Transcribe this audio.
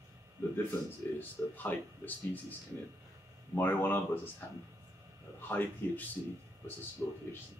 The difference is the type, the species in it. Marijuana versus hemp, high THC versus low THC.